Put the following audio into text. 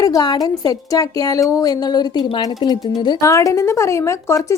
ഒരു garden set ആക്കിയാലോ എന്നുള്ളൊരു തീരുമാനത്തിലെത്തുന്നത്. Garden എന്ന് പറയുമ്പോൾ കുറച്ച്